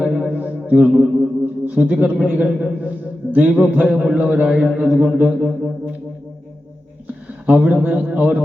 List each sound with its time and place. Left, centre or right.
0.0 s music: centre
0.3 s music: right
0.7 s a man's voice: right
5.4 s music: centre
7.4 s a man's voice: right